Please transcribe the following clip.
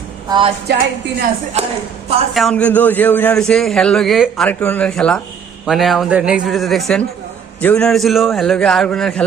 আর 4-3 আছে, আরে 5। এখন কিন্তু যে উইনার হয়েছে হের লগে আরেকটা উইনার খেলা, মানে আমাদের নেক্সট ভিডিওতে দেখছেন যে উইনার ছিল হের লগে আরেক উইনার খেলা।